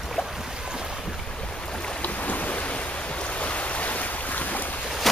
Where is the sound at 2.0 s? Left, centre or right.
Left.